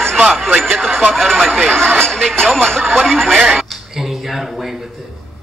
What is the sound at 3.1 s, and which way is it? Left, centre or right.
Radio, centre.